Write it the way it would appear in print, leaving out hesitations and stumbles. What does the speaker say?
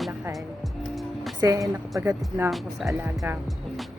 Lakay. Kasi nakapaghatid na ako sa alaga ko.